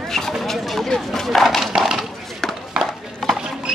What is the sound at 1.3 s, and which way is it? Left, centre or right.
Horse, centre.